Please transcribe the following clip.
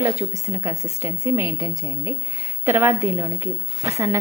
ఇలా చూపిస్తున్న consistency maintain చేయండి. తర్వాత దీనిలోనికి సన్న